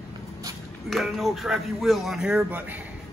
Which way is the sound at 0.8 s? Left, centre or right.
Centre.